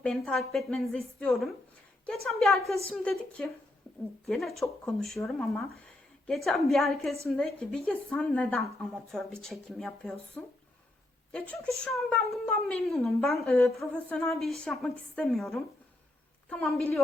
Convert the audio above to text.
Beni takip etmenizi istiyorum. Geçen bir arkadaşım dedi ki, gene çok konuşuyorum ama geçen bir arkadaşım dedi ki, Bilge sen neden amatör bir çekim yapıyorsun? Ya çünkü şu an ben bundan memnunum. Ben profesyonel bir iş yapmak istemiyorum. Tamam, biliyorum.